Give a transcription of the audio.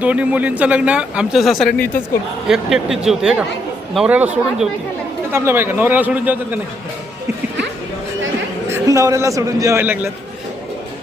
दोन्ही मुलींचं लग्न आमच्या सासऱ्यांनी इथंच करून. एकटी एकटीच जेवते का? नवऱ्याला सोडून जेवते. आपल्या बायका नवऱ्याला सोडून जेवतात का नाही? नवऱ्याला सोडून जेवायला लागल्यात.